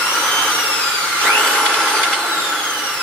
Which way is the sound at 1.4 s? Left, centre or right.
Centre.